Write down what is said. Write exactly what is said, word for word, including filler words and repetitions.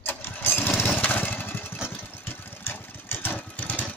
(no speech)